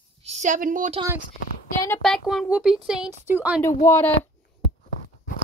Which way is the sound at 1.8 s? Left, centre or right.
Centre.